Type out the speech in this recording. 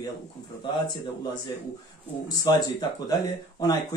u konfrontacije, da ulaze u svađe i tako dalje. Onaj koji